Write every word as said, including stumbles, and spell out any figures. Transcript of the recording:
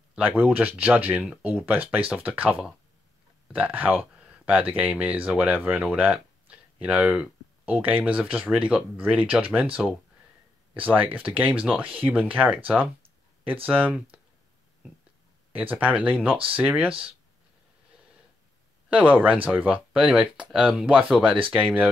Like, we're all just judging all based, based off the cover, that how bad the game is or whatever and all that. You know, all gamers have just really got really judgmental. It's like, if the game's not a human character, it's um, it's apparently not serious. Oh well, rant over. But anyway, um, what I feel about this game, you know,